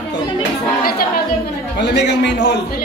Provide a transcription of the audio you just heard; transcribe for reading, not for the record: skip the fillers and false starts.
Malamig ang main hall.